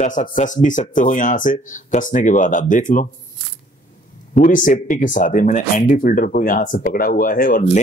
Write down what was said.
सा कस भी सकते हो यहाँ से, कसने के बाद आप देख लो पूरी सेफ्टी के साथ ये मैंने एनडी फिल्टर को यहाँ से पकड़ा हुआ है और।